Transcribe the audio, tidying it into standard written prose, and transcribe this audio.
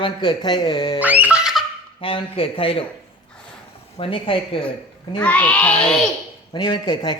วันเกิดใครเอ่ย งานวันเกิดใครลูก วันนี้ใครเกิด วันนี้วันเกิดใคร วันนี้วันเกิดใคร